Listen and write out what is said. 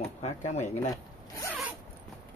Một phát cá miệng ở đây.